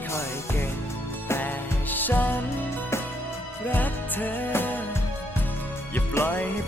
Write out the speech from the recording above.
ค่อยเก่งแต่ฉัน รักเธอ อย่าปล่อยให้